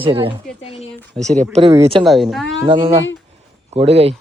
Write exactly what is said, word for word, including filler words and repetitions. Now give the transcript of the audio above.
ശരിയാ, അത് ശരി. എപ്പോഴും വീഴ്ച ഉണ്ടാവിന്. എന്നാ എന്നാ കൊടു കൈ.